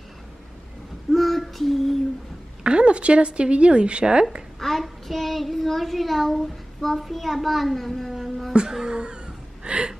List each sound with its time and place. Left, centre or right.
1.1 s child singing: centre
2.6 s speech: right
4.0 s a sound: right
4.6 s child singing: centre
8.8 s a sound: right
9.7 s gasp: right